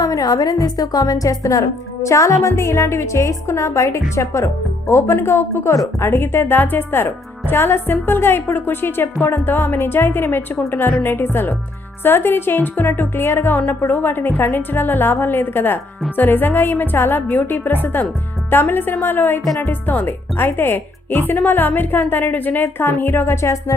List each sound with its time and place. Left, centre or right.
0.0 s a woman's voice: left